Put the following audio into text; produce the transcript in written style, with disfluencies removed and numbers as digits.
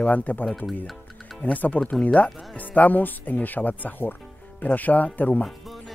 Relevante para tu vida. En esta oportunidad estamos en el Shabbat Zahor, Perashá Terumá.